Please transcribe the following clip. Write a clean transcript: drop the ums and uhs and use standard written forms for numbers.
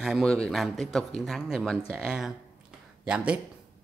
20 Việt Nam tiếp tục chiến thắng thì mình sẽ giảm tiếp.